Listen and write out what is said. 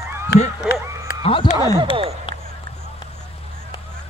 6 out हो गए।